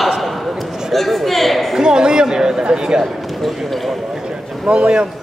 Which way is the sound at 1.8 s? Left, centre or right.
Centre.